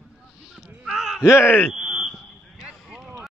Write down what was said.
Jej!